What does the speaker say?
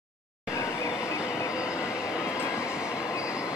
(no speech)